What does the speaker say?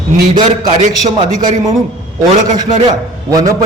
निडर कार्यक्षम अधिकारी म्हणून ओळख असणाऱ्या.